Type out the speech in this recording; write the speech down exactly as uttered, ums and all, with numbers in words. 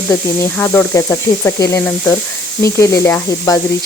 पद्धतीने हा दोडक्याचा ठेचा केल्यानंतर मी केलेले आहेत बाजरीचे.